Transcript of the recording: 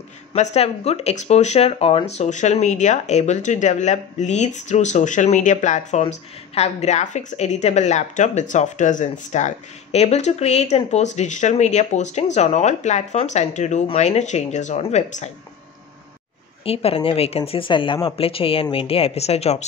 Must have good exposure on social media, able to develop leads through social media platforms, have graphics editable laptop with softwares installed, able to create and post digital media postings on all platforms and to do minor changes on website. ഈ പറഞ്ഞ vacancies എല്ലാം apply ചെയ്യാൻ വേണ്ടി ഐപിസ jobs.